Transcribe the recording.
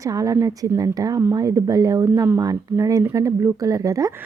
చాలా నచ్చిందంట. అమ్మ ఇది భలే ఉందమ్మా అంటున్నాడు, ఎందుకంటే బ్లూ కలర్ కదా.